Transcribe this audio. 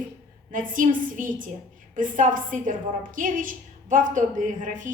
На цім світі, писав Сидор Воробкевич в автобіографічній.